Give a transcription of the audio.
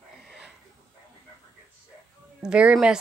Very messy.